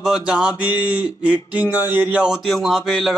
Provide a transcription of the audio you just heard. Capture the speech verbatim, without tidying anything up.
जहाँ भी heating area होती है वहाँ पे लगा।